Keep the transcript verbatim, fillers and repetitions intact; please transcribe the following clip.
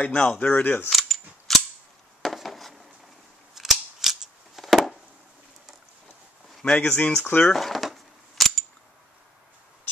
Right now, there it is. Magazine's clear.